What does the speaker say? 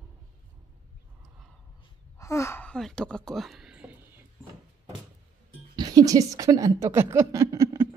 Ah, antok ako. Diyos ko, naantok ako.